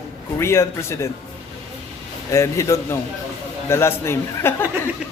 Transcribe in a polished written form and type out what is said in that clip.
Korean president. And he don't know the last name.